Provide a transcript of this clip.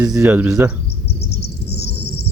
İzleyeceğiz biz de.